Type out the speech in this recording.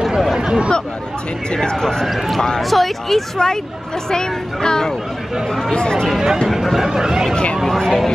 10 tickets cost 5. So it's each ride the same? No, this is 10. It can't be the same.